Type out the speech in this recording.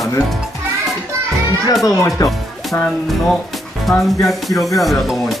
1だと思う人、3の 300kg だと思う人。